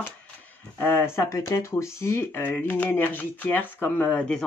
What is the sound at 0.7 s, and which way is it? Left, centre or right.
Speech, left.